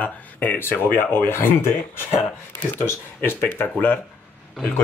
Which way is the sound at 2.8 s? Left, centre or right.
Left.